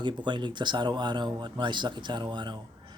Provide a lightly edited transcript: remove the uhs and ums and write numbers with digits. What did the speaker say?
Lagi po kayong ligtas sa araw-araw at malayo sa sakit sa araw-araw.